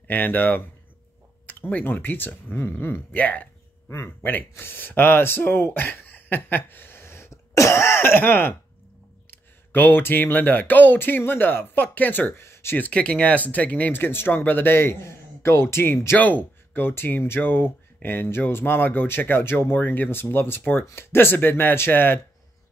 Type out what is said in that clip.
And I'm waiting on a pizza. Yeah. Winning. So go Team Linda. Go Team Linda. Fuck cancer. She is kicking ass and taking names, getting stronger by the day. Go Team Joe. Go Team Joe and Joe's mama. Go check out Joe Morgan. Give him some love and support. This has been Mad Shad.